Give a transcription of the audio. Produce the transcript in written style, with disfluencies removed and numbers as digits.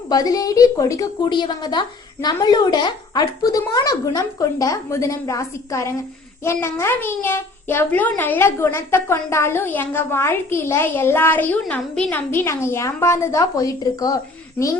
பதிலடி கொடுக்கக்கூடியவங்க தான் நம்மளோட அற்புதமான குணம் கொண்ட மிதுனம் ராசிக்காரங்க. என்னங்க நீங்க எவ்வளோ நல்ல குணத்தை கொண்டாலும் எங்க வாழ்க்கையில எல்லாரையும் நம்பி நம்பி நாங்க ஏமாந்துதான் போயிட்டு இருக்கோம். நீங்க